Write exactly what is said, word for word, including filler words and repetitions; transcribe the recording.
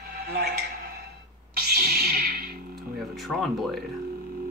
Light. And we have a Tron Blade.